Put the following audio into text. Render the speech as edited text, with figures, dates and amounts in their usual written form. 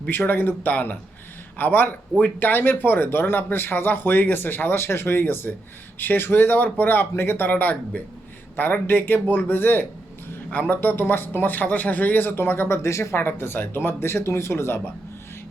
বিষয়টা কিন্তু তা না। আবার ওই টাইমের পরে ধরেন আপনার সাজা হয়ে গেছে, সাজা শেষ হয়ে গেছে, শেষ হয়ে যাওয়ার পরে আপনাকে তারা ডাকবে, তারা ডেকে বলবে যে আমরা তো তোমার তোমার সাজা শেষ হয়ে গেছে, তোমাকে আমরা দেশে পাঠাতে চাই, তোমার দেশে তুমি চলে যাবা।